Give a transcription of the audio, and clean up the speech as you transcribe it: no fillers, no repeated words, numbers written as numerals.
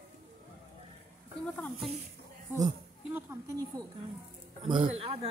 في مطعم تاني فوق، في مطعم تاني فوق كمان. عاملين القعدة.